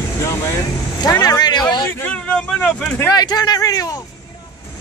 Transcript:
Dumbass. Turn that radio off. You could have done been up in here. Ray, turn that radio off.